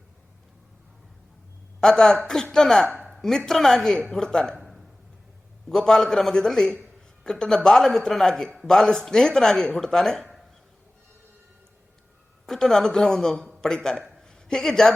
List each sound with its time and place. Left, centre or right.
1.8 s speech: centre
4.5 s a sound: centre
5.6 s speech: centre
12.5 s a woman's voice: centre